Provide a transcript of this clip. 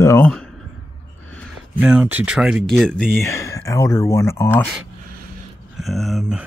So now to try to get the outer one off.